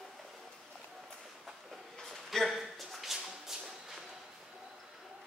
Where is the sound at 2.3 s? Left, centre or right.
Centre.